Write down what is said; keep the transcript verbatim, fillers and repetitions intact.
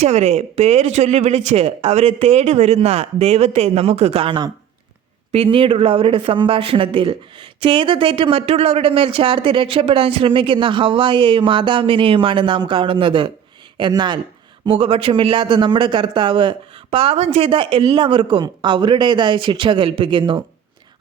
അവരെ പേര് ചൊല്ലി വിളിച്ച് അവരെ തേടി വരുന്ന ദൈവത്തെ നമുക്ക് കാണാം. പിന്നീടുള്ള അവരുടെ സംഭാഷണത്തിൽ ചെയ്ത തെറ്റ് മറ്റുള്ളവരുടെ മേൽ ചാർത്തി രക്ഷപ്പെടാൻ ശ്രമിക്കുന്ന ഹവ്വായെയും ആദാമിനെയുമാണ് നാം കാണുന്നത്. എന്നാൽ മുഖപക്ഷമില്ലാത്ത നമ്മുടെ കർത്താവ് പാപം ചെയ്ത എല്ലാവർക്കും അവരുടേതായ ശിക്ഷ കൽപ്പിക്കുന്നു.